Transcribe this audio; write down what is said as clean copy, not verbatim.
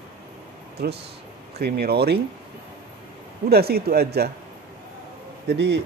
Terus screen mirroring. Udah sih itu aja. Jadi